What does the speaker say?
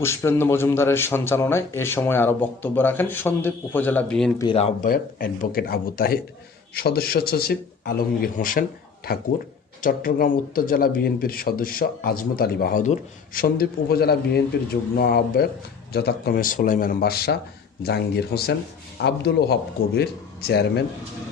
পুষ্পেন্দু মজুমদারের সঞ্চালনায় এ সময় আরও বক্তব্য রাখেন সন্দ্বীপ উপজেলা বিএনপির আহ্বায়ক অ্যাডভোকেট আবু তাহির, সদস্য সচিব আলমগীর হোসেন ঠাকুর, চট্টগ্রাম উত্তর জেলা বিএনপির সদস্য আজমত আলী বাহাদুর, সন্দ্বীপ উপজেলা বিএনপির যুগ্ম আহ্বায়ক যথাক্রমে সোলাইমান বাদশাহ, জাহাঙ্গীর হোসেন, আব্দুল ওহাব কবির চেয়ারম্যান।